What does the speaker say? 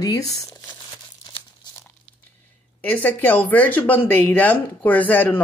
Esse aqui é o verde bandeira, cor 09.